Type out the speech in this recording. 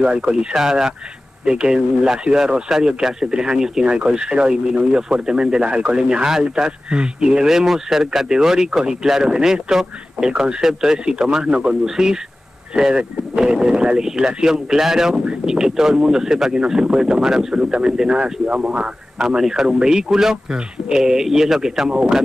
Alcoholizada, de que en la ciudad de Rosario, que hace 3 años tiene alcohol cero, ha disminuido fuertemente las alcoholemias altas, y debemos ser categóricos y claros en esto. El concepto es: si tomás no conducís, ser desde la legislación claro y que todo el mundo sepa que no se puede tomar absolutamente nada si vamos a manejar un vehículo, y es lo que estamos buscando.